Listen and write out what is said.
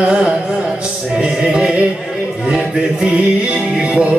Σε πετύχω.